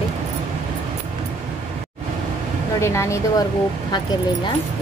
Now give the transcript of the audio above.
ನೋಡಿ, ನಾನು ಇದುವರೆಗೂ ಉಪ್ಪು ಹಾಕಿರಲಿಲ್ಲ.